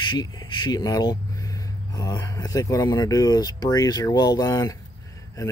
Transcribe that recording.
Sheet metal. I think what I'm going to do is braze or weld on an